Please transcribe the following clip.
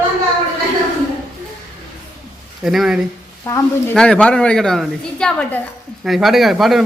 என்ன மாதிரி? பாம்பு. நான் பாட்டு பாடி கேட்டேன். சிச்சா பட்டதா? நான் பாட்டு பாட்டு.